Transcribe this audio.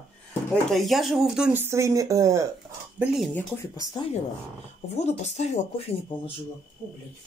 Это, я живу в доме со своими... Блин, я кофе поставила, воду поставила, кофе не положила. О, блядь.